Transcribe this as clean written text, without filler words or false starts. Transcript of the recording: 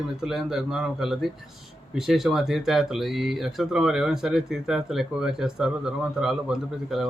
మిత్రులందు అభిమానం కలది. విశేషమైన తీర్థయాత్రలు. ఈ నక్షత్రం వారు ఎవరైనా సరే తీర్థయాత్రలు ఎక్కువగా చేస్తారు. ధనవంతురాలు, బంధుప్రీతి కల.